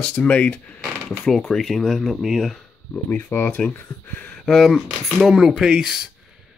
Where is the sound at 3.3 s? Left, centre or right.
Left.